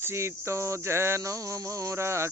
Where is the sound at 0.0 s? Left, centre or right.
Right.